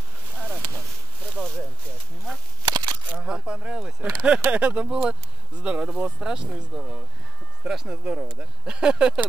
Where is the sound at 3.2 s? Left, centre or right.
Centre.